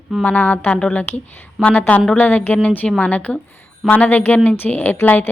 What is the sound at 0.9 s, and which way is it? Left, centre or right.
A woman's voice, left.